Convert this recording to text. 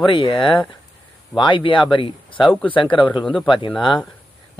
அவரைய வாய் வியாபாரி சவுக்கு சங்கர் அவர்கள் வந்து பார்த்தீங்கன்னா.